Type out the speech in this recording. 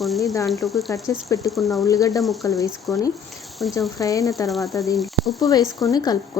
దాంట్లోకి కట్ చేసి పెట్టుకున్న ఉల్లిగడ్డ ముక్కలు వేసుకొని కొంచెం ఫ్రై అయిన తర్వాత దీంట్లో ఉప్పు వేసుకొని కలుపుకోండి.